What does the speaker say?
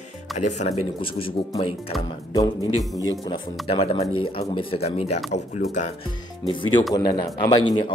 Ale fana bɛ nin kusukusuko kuma in kalama. Donc nin de tun ye kunnafoni dama damani ye an tun bɛ fɛ ka min da aw tulo kan nin vidéo kɔnɔna na. An b'a ɲini.